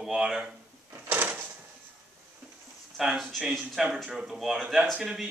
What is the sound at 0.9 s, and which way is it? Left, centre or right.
Drawer open or close, right.